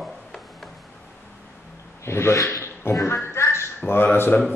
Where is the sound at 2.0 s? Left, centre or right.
Left.